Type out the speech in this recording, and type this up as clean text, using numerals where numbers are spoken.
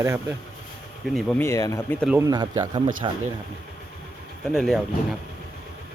นะครับเด้อ อยู่นี่บ่มีแอร์นะครับมีแต่ลมนะครับจากธรรมชาติเลยนะครับ ท่านได้แล้วดีนะครับ